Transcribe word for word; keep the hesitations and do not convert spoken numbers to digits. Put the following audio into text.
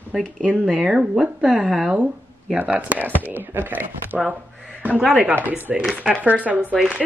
Like in there? What the hell? Yeah, that's nasty. Okay, well, I'm glad I got these things. At first I was like,